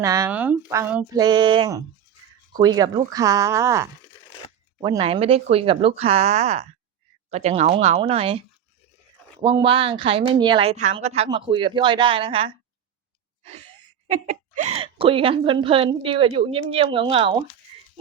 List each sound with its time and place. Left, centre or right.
0.0 s a woman's voice: centre
9.4 s a woman's voice: centre
14.3 s a woman's voice: right